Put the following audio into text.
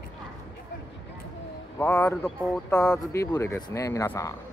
ワールドポーターズビブレですね、皆さん。